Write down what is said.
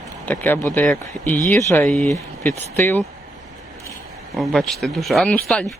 Таке буде як і їжа, і підстил. О, бачите, дуже. А ну стань.